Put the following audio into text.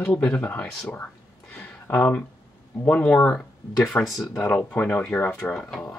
Little bit of an eyesore. One more difference that I'll point out here after I